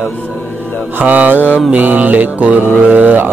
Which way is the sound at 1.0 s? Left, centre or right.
Right.